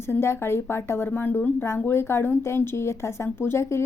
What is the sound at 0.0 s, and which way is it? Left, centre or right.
A woman's voice, left.